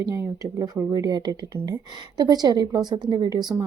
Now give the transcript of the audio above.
ഞാൻ യൂട്യൂബിൽ full video ആയിട്ട് ഇട്ടിട്ടുണ്ട്. ഇതിപ്പോൾ ചെറി ബ്ലോസത്തിന്റെ വീഡിയോസ്.